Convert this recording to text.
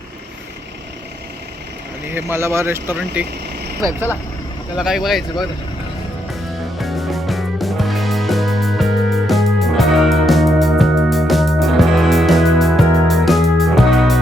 आणि हे मलाबार रेस्टॉरंट आहे. साहेब, चला, त्याला काय बघायचं बघ.